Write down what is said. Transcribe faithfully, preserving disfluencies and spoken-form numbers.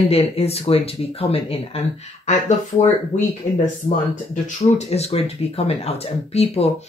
Is going to be coming in, and at the fourth week in this month, the truth is going to be coming out, and people.